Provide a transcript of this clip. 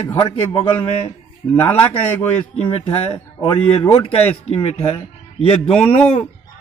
घर के बगल में नाला का एगो एस्टीमेट है और ये रोड का एस्टीमेट है, ये दोनों।